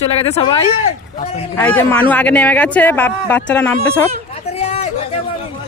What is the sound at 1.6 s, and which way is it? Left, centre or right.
A man's voice, centre.